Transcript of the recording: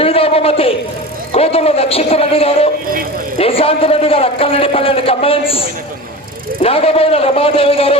ఎనిమిదవ బహుమతి కూతురు రక్షిత్ రెడ్డి గారు, యశాంత్ రెడ్డి గారు, అక్కలరెడ్డిపల్లి కంబైన్స్, నాగబోయిన రమాదేవి గారు,